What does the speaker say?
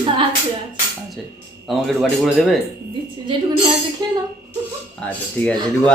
আছে আছে। আছে, আমাকে একটু বাটি করে দেবে? দিচ্ছি, যেটুকুনি আছে খেয়ে নাও। আচ্ছা ঠিক আছে, যেটুকু।